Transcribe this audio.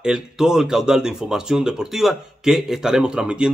todo el caudal de información deportiva que estaremos transmitiendo.